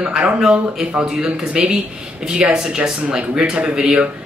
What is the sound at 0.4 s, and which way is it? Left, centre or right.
A man's voice, centre.